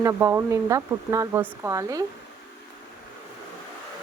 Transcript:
Bowl నిండా పుట్నాలు పోసుకోవాలి.